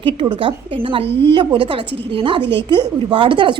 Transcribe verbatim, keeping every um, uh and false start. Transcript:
ഇട്ട് കൊടുക്കാം. എണ്ണ നല്ലപോലെ തിളച്ചിരിക്കുന്നതാണ്. അതിലേക്ക് ഒരുപാട് തിളച്ച്.